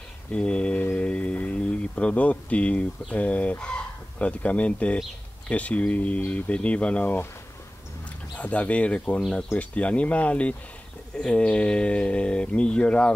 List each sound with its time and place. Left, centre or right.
0.3 s speech: centre
8.4 s speech: centre